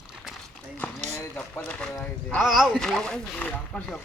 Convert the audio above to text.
ఆవు, ఆవు.